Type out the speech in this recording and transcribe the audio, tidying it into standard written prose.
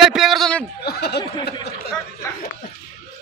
Pek ro.